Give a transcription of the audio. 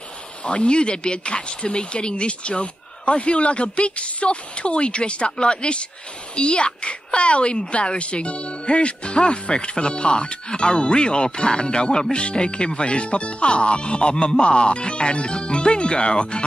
I knew there'd be a catch to me getting this job. I feel like a big soft toy dressed up like this. Yuck! How embarrassing. He's perfect for the part. A real panda will mistake him for his papa or mama, and bingo!